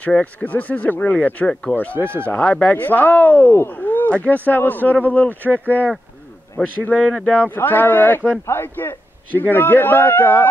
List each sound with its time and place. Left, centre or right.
0.2 s speech: left
1.5 s speech: centre
1.8 s speech: left
2.7 s a man's voice: left